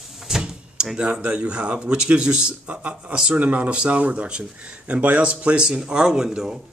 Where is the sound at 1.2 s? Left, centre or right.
Centre.